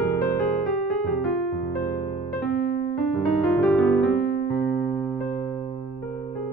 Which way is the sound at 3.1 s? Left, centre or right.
Centre.